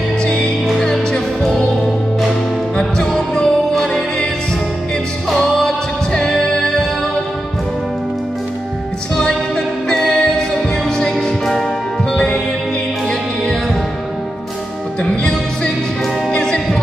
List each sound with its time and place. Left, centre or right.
0.2 s music: centre
0.7 s music: centre
2.8 s music: centre
5.3 s music: centre
9.8 s music: centre
15.0 s music: centre